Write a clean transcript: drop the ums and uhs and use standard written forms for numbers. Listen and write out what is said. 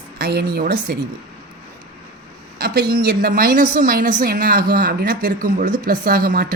அயனியோட செறிவு. அப்போ இங்கே இந்த மைனஸும் மைனஸும் என்ன ஆகும் அப்படின்னா பெருக்கும் பொழுது ப்ளஸ்ஸாக மாற்றம்.